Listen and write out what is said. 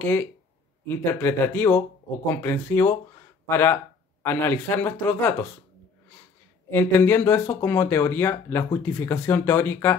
Interpretativo o comprensivo para analizar nuestros datos. Entendiendo eso como teoría, la justificación teórica.